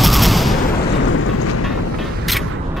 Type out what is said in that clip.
(no speech)